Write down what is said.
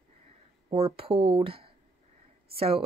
or pulled so it